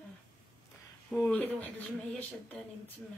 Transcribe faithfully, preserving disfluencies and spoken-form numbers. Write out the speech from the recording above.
و... كاينه واحد الجمعية شداني من تما.